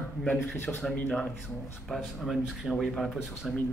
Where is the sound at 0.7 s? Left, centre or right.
Centre.